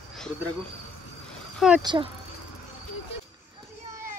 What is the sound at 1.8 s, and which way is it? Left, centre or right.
Speech, centre.